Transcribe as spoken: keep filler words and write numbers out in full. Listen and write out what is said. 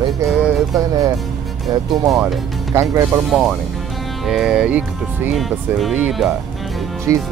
Perché tumore, cancro ai polmoni, eh, ictus, I N P S, L I D A, C I S.